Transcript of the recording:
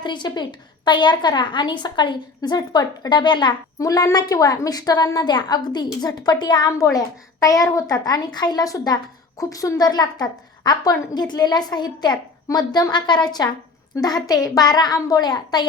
रात्रीचे पीठ तयार करा आणि सकाळी झटपट डब्याला मुलांना किंवा मिस्टरांना द्या. अगदी झटपट या आंबोळ्या तयार होतात आणि खायलासुद्धा खूप सुंदर लागतात. आपण घेतलेल्या साहित्यात मध्यम आकाराच्या 10 ते 12 आंबोळ्या तयार.